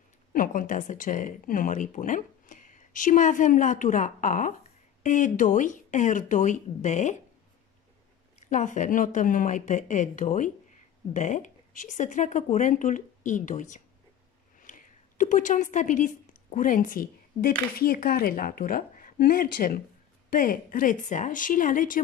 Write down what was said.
Nu contează ce număr îi punem. Și mai avem latura A, E2, R2, B. La fel, notăm numai pe E2, B și să treacă curentul I2. După ce am stabilit curenții de pe fiecare latură, mergem pe rețea și le alegem.